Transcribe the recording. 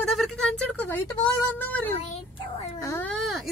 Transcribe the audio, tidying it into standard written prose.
അവർക്ക് കാണിച്ചു കൊടുക്കും. വൈറ്റ് ബോൾ വന്നു പറയൂ. ആ.